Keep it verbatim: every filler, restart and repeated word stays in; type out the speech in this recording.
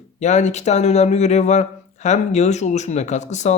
Yani iki tane önemli görev var. Hem yağış oluşumuna katkı sağlıyor.